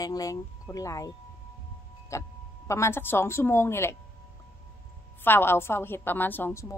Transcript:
แลงๆ คนหลาย ก็ประมาณสัก 2 ชั่วโมงนี่แหละ ฟ้าวเอาฟ้าวเฮ็ดประมาณ 2 ชั่วโมง